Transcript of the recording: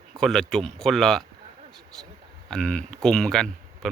คนละจุ่มคนละ อันกลุ่มกันเพิ่น